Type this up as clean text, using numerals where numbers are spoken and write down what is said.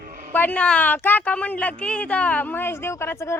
पण काका म्हणलं की इथं महेश देवकराचं घर.